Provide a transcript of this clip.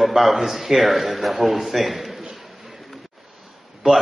About his hair and the whole thing. But.